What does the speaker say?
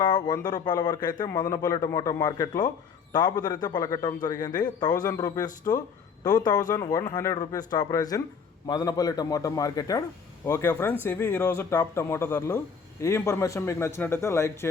100 రూపాయల వరకు అయితే మదనపల్లి టమోటా మార్కెట్లో టాప్ ధర అయితే పలకటం జరిగింది. ₹1000 to ₹2100 top price in Madanapalle tomato market. Okay friends, ఇవి ఈరోజు టాప్ టమోటా ధరలు. ఈ ఇన్ఫర్మేషన్ మీకు నచ్చినట్టయితే లైక్ చేయండి.